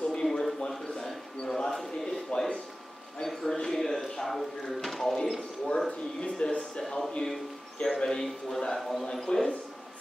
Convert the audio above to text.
Will be worth 1%. You're allowed to take it twice. I encourage you to chat with your colleagues or to use this to help you get ready for that online quiz.